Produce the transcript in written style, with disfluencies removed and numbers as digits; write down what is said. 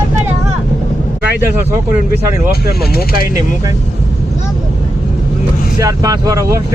કાયદેસર છોકરીઓને બિસાડીને હોસ્ટેલમાં મુકાય નહીં, મુકાય? 4-5 વર્ષ.